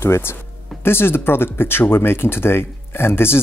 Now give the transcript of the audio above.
To it. This is the product picture we're making today, and this is